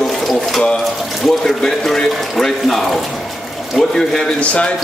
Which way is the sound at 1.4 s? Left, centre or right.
Centre.